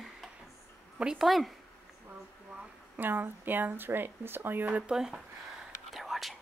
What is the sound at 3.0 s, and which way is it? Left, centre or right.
Speech, right.